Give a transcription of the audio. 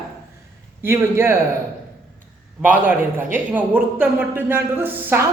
இவங்க வாதாடி இருக்காங்க. இவன் ஒருத்தன் மட்டும்தான்றது.